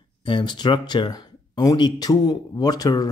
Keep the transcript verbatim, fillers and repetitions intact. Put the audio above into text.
um, structure. Only two water.